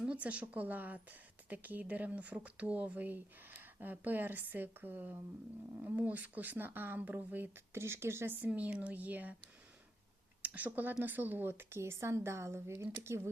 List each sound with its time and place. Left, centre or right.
0.0 s speech: centre; by 8.4 s right
8.4 s speech: centre
10.4 s a woman's voice: centre